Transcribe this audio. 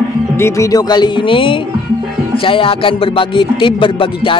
Di video kali ini saya akan berbagi tips, berbagi cara.